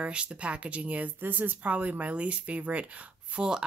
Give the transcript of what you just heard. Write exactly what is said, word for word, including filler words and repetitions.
The packaging is. This is probably my least favorite full